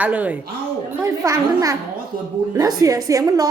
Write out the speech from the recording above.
เลย เอ้า ค่อยฟังตั้งนาน อ๋อส่วนบุญ แล้วเสียงมันร้อง